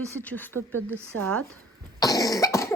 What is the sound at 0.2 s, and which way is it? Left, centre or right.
Speech, centre.